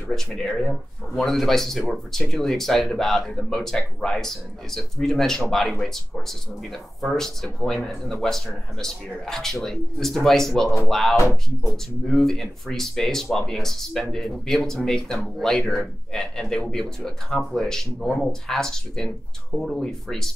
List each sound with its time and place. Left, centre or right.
0.1 s speech: centre
11.1 s music: left
11.7 s speech: centre